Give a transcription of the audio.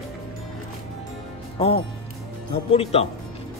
あ、ナポリタン。